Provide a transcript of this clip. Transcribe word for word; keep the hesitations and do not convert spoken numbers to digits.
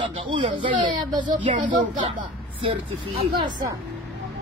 Oyo ya ngai ya mboka certifié. À part ça.